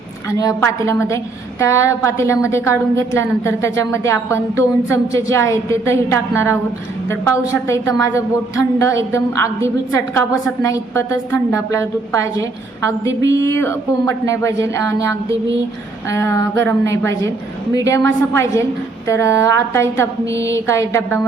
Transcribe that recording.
आणि पातेल्यामध्ये, त्या पातेल्यामध्ये काढून घेतल्यानंतर त्याच्यामध्ये आपण 2 चमचे जे आहे ते दही टाकणार आहोत. तर पाहू शकता, इथं माझं बोट थंड एकदम, अगदी बी चटका बसत नाही इतपतच थंड आपल्याला दूध पाहिजे. अगदी बी कोमट नाही पाहिजे आणि अगदी बी गरम नाही पाहिजे, मीडियम असं पाहिजे. तर आता इथं मी काय डब्यामध्ये.